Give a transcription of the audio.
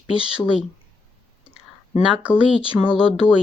Пішли. На клич молодої.